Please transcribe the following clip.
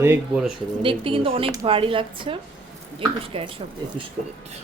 অনেক বড় সড়ো, দেখতে কিন্তু অনেক ভারী লাগছে। 21 ক্যারেট সব। 21 ক্যারেট।